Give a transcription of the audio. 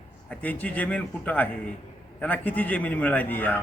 त्यांची जमीन कुठं आहे, त्यांना किती जमीन मिळाली या.